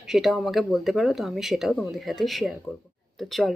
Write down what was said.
সেটাও আমাকে বলতে পারো, তো আমি সেটাও তোমাদের সাথে শেয়ার করব। তো চলো।